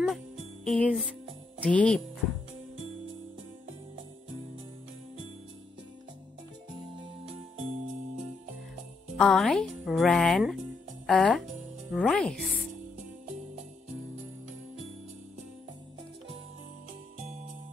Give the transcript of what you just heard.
Is deep. I ran a race.